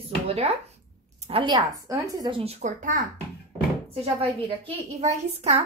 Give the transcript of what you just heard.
Tesoura. Aliás, antes da gente cortar, você já vai vir aqui e vai riscar.